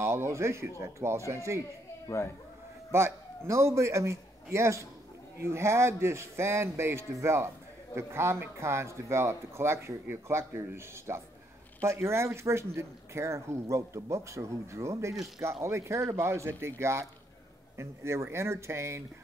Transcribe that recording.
All those issues at 12 cents each. Right. But nobody, I mean, yes, you had this fan base develop, the ComicCons developed, the collectors stuff. But your average person didn't care who wrote the books or who drew them. They just got, all they cared about is that they got, and they were entertained.